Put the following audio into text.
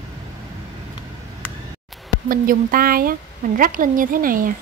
Mình dùng tay á, mình rắc lên như thế này à.